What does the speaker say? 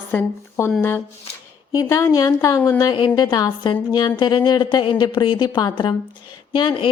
1. ഇതാ ഞാൻ താങ്ങുന്ന എന്റെ ദാസൻ, ഞാൻ തിരഞ്ഞെടുത്ത എന്റെ പ്രീതിപാത്രം. ഞാൻ